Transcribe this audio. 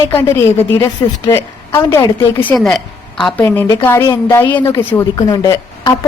കണ്ട് രേവതിയുടെ സിസ്റ്റർ അവന്റെ അടുത്തേക്ക് ചെന്ന് ആ പെണ്ണിന്റെ കാര്യം എന്തായി എന്നൊക്കെ ചോദിക്കുന്നുണ്ട്. അപ്പോൾ